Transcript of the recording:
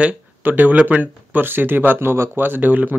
है। तो डेवलपमेंट पर सीधी बात, नो बकवास, डेवलपमेंट।